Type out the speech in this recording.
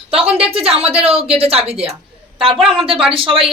তখন দেখছি যে আমাদেরও গেটে চাবি দেয়া। তারপর আমাদের বাড়ির সবাই।